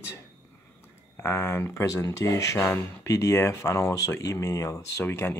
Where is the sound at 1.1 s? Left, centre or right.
Left.